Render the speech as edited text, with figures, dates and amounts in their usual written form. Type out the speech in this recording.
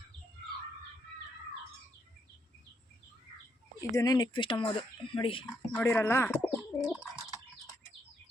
ಇದನ್ನೇ neck Fist ಅನ್ನೋದು ನೋಡಿ, ನೋಡಿರಲ್ಲ.